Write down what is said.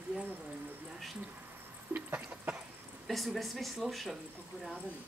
Djelovao je neobjašnjivo. Da su ga svi slušali i pokoravali.